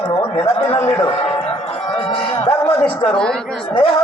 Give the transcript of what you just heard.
ನೆನಪಿನಲ್ಲಿಡು. ಧರ್ಮನಿಷ್ಠರು, ಸ್ನೇಹ.